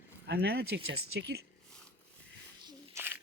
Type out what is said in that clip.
Annene çekeceğiz. Çekil.